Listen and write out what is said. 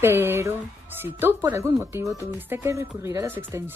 Pero si tú por algún motivo tuviste que recurrir a las extensiones